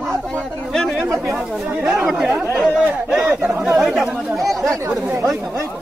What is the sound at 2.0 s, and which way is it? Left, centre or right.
Speech, centre.